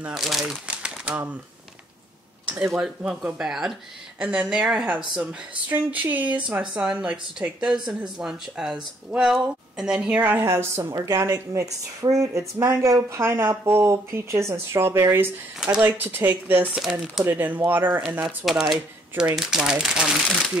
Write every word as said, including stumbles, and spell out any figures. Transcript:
That way um, it won't go bad. And then there I have some string cheese. My son likes to take those in his lunch as well. And then here I have some organic mixed fruit. It's mango, pineapple, peaches, and strawberries. I like to take this and put it in water, and that's what I drink, my um, infused.